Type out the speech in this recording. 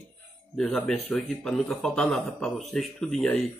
Deus abençoe, que para nunca faltar nada para vocês, tudinho aí.